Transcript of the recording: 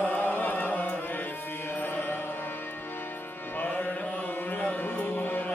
Siya.